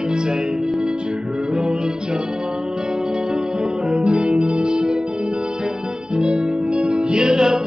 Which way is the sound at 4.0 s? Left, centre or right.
Right.